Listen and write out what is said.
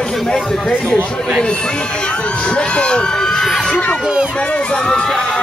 You make the craziest shit you're gonna see. Triple gold medals on this guy.